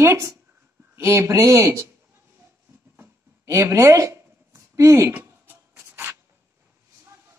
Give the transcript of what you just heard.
Its average speed.